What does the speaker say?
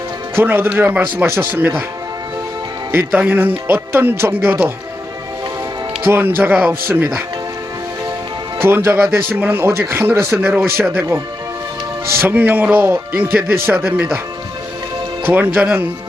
구원 얻으리라 말씀하셨습니다. 이 땅에는 어떤 종교도 구원자가 없습니다. 구원자가 되신 분은 오직 하늘에서 내려오셔야 되고 성령으로 잉태되셔야 됩니다. 구원자는